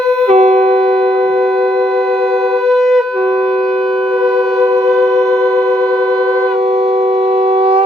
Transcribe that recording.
(no speech)